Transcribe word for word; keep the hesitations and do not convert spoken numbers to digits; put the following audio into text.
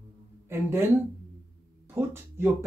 And then put your